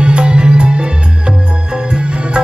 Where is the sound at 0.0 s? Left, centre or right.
Right.